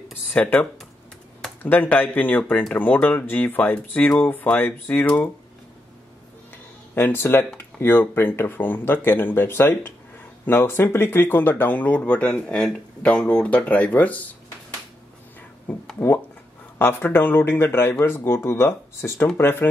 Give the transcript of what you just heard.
Setup, then type in your printer model G5050 and select your printer from the Canon website. Now simply click on the download button and download the drivers. After downloading the drivers, go to the system preferences.